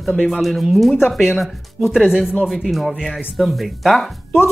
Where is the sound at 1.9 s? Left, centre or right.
Centre.